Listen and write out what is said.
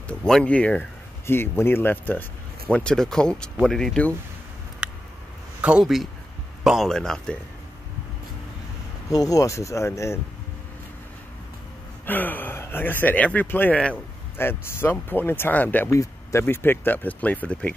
The 1 year when he left us, went to the Colts, what did he do? Kobe balling out there. Who else is and like I said, every player at some point in time that we've picked up has played for the Patriots.